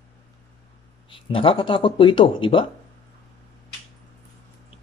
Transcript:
Nakakatakot po ito, di ba?